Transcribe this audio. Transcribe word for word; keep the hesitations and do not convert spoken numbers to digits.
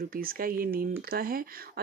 Rupees का। ये नीम का है। और।